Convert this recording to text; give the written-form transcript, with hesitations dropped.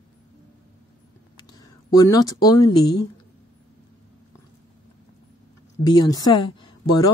will not only be unfair, but